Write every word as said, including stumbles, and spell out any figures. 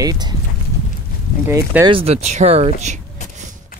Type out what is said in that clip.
Okay, there's the church.